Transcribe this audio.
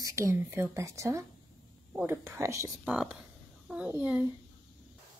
Skin feel better. What a precious bub, aren't you?